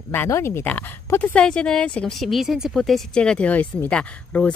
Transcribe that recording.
10,000원입니다. 포트 사이즈는 지금 12cm 포트에 식재가 되어 있습니다.